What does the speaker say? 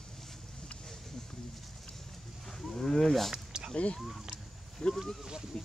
អើយយ៉ា។ អីរឹប។